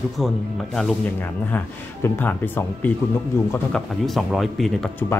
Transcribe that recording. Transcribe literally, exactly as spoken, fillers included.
ทุกคนอารมณ์อย่างนั้นนะฮะจนผ่านไปสองปีคุณนกยูงก็เท่ากับอายุสองร้อยปีในปัจจุบัน